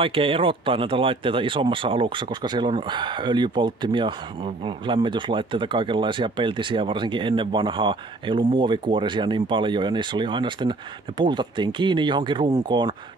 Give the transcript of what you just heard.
Vaikea erottaa näitä laitteita isommassa aluksessa, koska siellä on öljypolttimia, lämmityslaitteita, kaikenlaisia peltisiä, varsinkin ennen vanhaa. Ei ollut muovikuorisia niin paljon ja niissä oli aina sitten, ne pultattiin kiinni johonkin runkoon.